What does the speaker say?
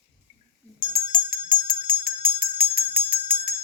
(no speech)